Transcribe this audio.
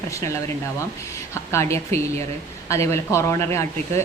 പ്രശ്നമുള്ളവരുണ്ടാവാം, cardiac failure, അതേപോലെ coronary ആർട്ടറിക്ക്.